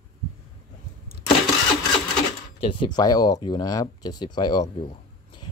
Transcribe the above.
70 ไฟออกอยู่นะครับ 70 ไฟออกอยู่